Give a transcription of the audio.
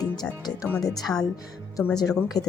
3-4টে, তোমাদের ঝাল তোমরা যেরকম খেতে।